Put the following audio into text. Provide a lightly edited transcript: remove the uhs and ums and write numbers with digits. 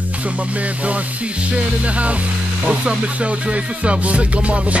To my man Don C. Shan in the house. What's up, Michelle Drake? What's up, bro? Sick of mama.